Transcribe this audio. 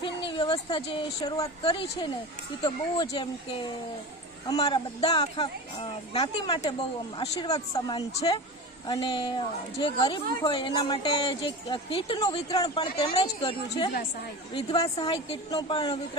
ટિફિનની વ્યવસ્થા જે શરૂઆત કરી છે ને, એ તો બહુ જ એમ કે અમારા બધા આખા જ્ઞાતિ માટે બહુ આમ આશીર્વાદ સમાન છે. અને જે ગરીબ હોય એના માટે જે કીટનું વિતરણ પણ તેમણે જ કર્યું છે. વિધવા સહાય કીટનું પણ વિતરણ.